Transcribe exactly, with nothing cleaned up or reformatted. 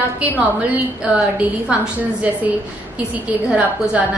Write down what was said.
आपके normal daily functions जैसे किसी के घर आपको जाना।